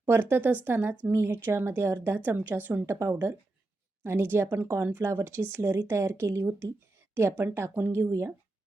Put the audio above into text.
परतत असतानाच मी ह्याच्यामध्ये अर्धा चमचा सुंठ पावडर आणि जी आपण कॉर्नफ्लावरची स्लरी तयार केली होती ती आपण टाकून घेऊया.